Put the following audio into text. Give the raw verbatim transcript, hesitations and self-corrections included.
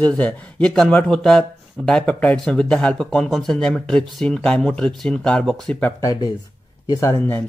है ये कन्वर्ट होता है डाइपेप्टाइड्स में with the help of कौन कौन से एंजाइम है, trypsin, chymotrypsin, carboxy peptidase, ये सारे एंजाइम।